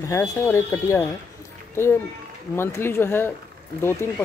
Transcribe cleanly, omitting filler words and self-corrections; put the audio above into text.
भैंस है और एक कटिया है। तो ये मंथली जो है 2-3।